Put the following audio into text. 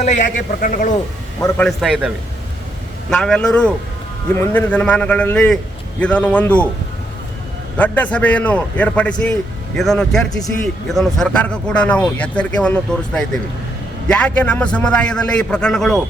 ಯಾಕೆ ಪ್ರಕರಣಗಳು ಮರುಕಳಿಸ್ತಾ ಇದ್ದಾವೆ? ನಾವೆಲ್ಲರೂ ಈ ಮುಂದಿನ ದಿನಮಾನಗಳಲ್ಲಿ ಇದನ್ನು ಒಂದು ದೊಡ್ಡ ಸಭೆಯನ್ನು ಏರ್ಪಡಿಸಿ, ಇದನ್ನು ಚರ್ಚಿಸಿ, ಇದನ್ನು ಸರ್ಕಾರಕ್ಕೂ ಕೂಡ ನಾವು ಎಚ್ಚರಿಕೆಯನ್ನು ತೋರಿಸ್ತಾ ಇದ್ದೇವೆ. ಯಾಕೆ ನಮ್ಮ ಸಮುದಾಯದಲ್ಲಿ ಈ ಪ್ರಕರಣಗಳು?